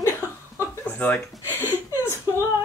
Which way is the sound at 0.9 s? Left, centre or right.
Left.